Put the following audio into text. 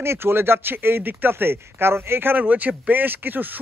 নিয়ে চলে যাচ্ছে এই দিকটাতে, কারণ এখানে রয়েছে বেশ কিছু।